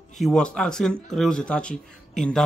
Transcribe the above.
He was asking Real Zitachi in that.